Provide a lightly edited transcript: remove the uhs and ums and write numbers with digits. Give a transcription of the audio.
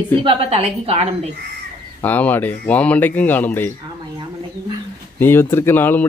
பாப்பா தலைக்கு காணும் டே. ஆமாடே, உன் மண்டைக்கும் காணும் டே. ஆமா, என் மண்டைக்கும். நீ வச்சிருக்க 4.